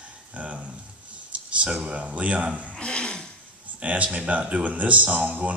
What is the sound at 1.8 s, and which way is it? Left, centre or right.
Speech, right.